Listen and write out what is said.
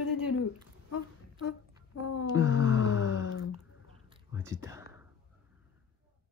出てる。あ、あ、あ。落ちた。